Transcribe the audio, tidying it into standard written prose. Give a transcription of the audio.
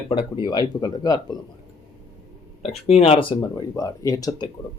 ஏற்படக்கூடிய வாய்ப்புகள் இருக்குது. அற்புதமாக இருக்குது. லக்ஷ்மி நரசிம்மர் வழிபாடு ஏற்றத்தை கொடுக்கும்.